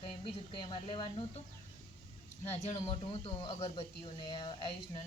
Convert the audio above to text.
કંઈ બીજું કંઈ અમારે લેવાનું નહોતું. હા, ઝીણું મોટું હતું, અગરબત્તીઓ ને આયુષને.